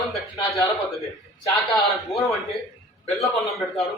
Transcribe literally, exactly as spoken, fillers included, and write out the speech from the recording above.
దక్షిణాచార పద్ధతి. శాకాహారం ఘోరం అంటే బెల్లపన్నం పెడతారు.